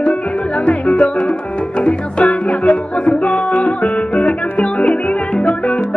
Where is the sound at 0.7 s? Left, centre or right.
Left.